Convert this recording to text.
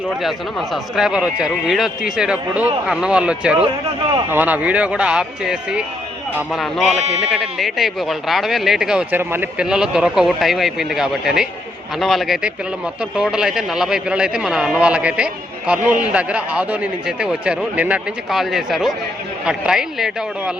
Load చేస్తున్నాం. మన subscriber వచ్చారు. వీడియో తీసేటప్పుడు అన్న వాళ్ళు వచ్చారు. మన వీడియో కూడా ఆఫ్ చేసి మన అన్న వాళ్ళకి, ఎందుకంటే లేట్ అయిపోయి వాళ్ళు రావడమే లేట్గా వచ్చారు. మళ్ళీ పిల్లలు దొరకవు, టైం అయిపోయింది కాబట్టి అని అన్న వాళ్ళకైతే పిల్లలు మొత్తం టోటల్ అయితే 40 పిల్లలు అయితే మన అన్న వాళ్ళకైతే కర్నూలు దగ్గర ఆదోని నుంచి అయితే వచ్చారు. నిన్నటి నుంచి కాల్ చేశారు. ఆ ట్రైన్ లేట్ అవ్వడం వల్ల.